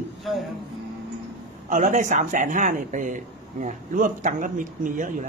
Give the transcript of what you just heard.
ใช่ครับ เอาแล้วได้350,000เนี่ยไปไงรู้ว่าตังค์ก็มีเยอะอยู่แล้ว